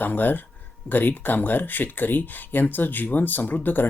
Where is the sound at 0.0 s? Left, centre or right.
Left.